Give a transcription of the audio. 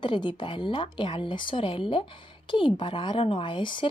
Di Bella e alle sorelle che impararono a essere.